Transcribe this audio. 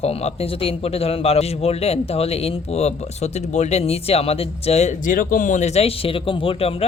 আপনি যদি ইনপুটে ধরেন 12 ভোল্ট দেন, তাহলে 36 ভোল্টের নিচে আমাদের যেরকম মনে যায় সেরকম ভোল্ট আমরা।